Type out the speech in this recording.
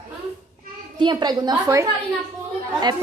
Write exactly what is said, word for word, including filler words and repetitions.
Tinha prego, não foi? É.